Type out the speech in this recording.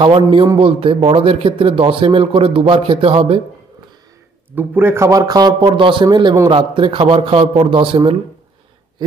খাওয়ার নিয়ম বলতে বড়দের ক্ষেত্রে 10 ml করে দুবার খেতে হবে। দুপুরে খাবার খাওয়ার পর 10 ml এবং রাত্রে খাবার খাওয়ার পর 10 ml।